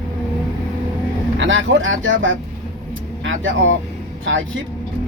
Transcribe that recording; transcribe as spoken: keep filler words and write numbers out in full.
อนาคตอาจจะแบบ อาจจะออกถ่ายคลิป